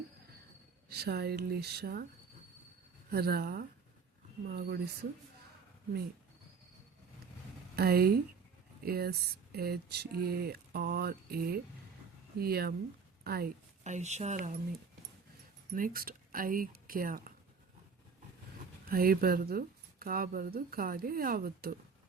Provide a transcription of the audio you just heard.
ಶ ಇಡ್ಲಿ ಶ, ರ ಮಾಗುಡಿಸು ಮಿ. ISHARAMI, ಐಷಾರಾಮಿ. ನೆಕ್ಸ್ಟ್ ಐಕ್ಯ. ಐ ಬರೆದು ಕಾ ಬರೆದು ಕಾಗೆ ಯಾವತ್ತು.